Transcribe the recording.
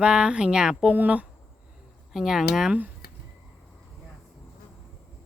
ว่าให้หญ้าปงเนาะ ให้หญ้างาม